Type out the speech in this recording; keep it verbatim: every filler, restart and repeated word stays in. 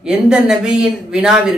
எந்த நபியின் வினாவிற்கு